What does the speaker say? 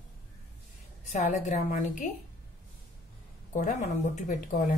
సాలగ్రామానికి కూడా మనం బొట్లు పెట్టుకోవాలండి.